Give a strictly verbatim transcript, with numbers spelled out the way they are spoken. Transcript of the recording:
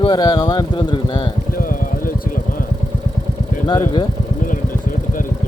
வேறு நான் தான் எடுத்துகிட்டு வந்திருக்கேனே. இல்லை, அதில் வச்சுக்கலாமா? என்ன இருக்குது? ஒன்றும் இல்லை, ரெண்டு ஷர்ட்டு தான் இருக்குது.